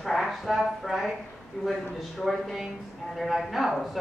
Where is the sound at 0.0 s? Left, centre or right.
Centre.